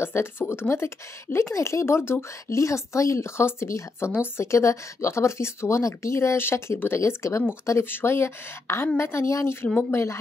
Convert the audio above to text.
غسالات ال full automatic، لكن هتلاقي برضو ليها style خاص بيها في النص كده، يعتبر فيه اسطوانة كبيرة، شكل البوتاجاز كمان مختلف شوية. عامة يعني في المجمل.